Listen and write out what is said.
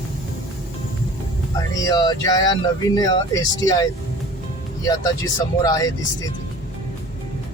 आणि ज्या या नवीन ST आहेत, ही आता जी समोर आहे दिसते ती.